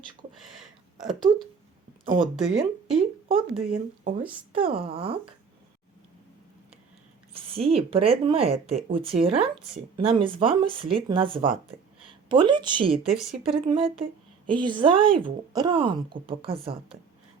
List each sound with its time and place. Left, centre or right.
0.3 s a sound: centre
2.2 s speech: centre
3.2 s speech: centre
4.2 s speech: centre
4.6 s speech: centre
7.3 s speech: centre